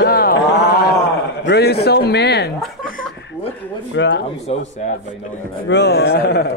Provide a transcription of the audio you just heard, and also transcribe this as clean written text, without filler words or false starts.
Bro, you're so man. What are you doing? I'm so sad by knowing that. Bro.